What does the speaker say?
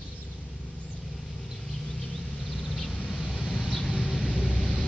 (no speech)